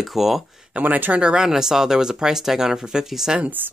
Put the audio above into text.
Cool. And when I turned her around and I saw there was a price tag on her for 50 cents.